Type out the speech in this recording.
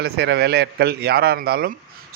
வேலை செய்கிற வேலையாட்கள் யாராக இருந்தாலும்.